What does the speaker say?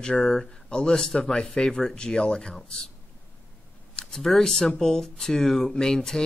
A list of my favorite GL accounts. It's very simple to maintain.